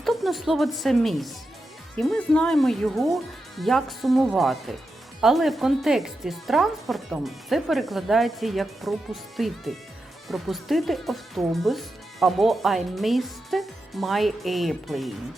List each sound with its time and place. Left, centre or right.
0.0 s speech: centre